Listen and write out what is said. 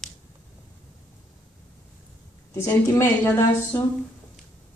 Ti senti meglio adesso?